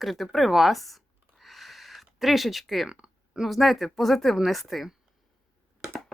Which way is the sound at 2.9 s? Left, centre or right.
Centre.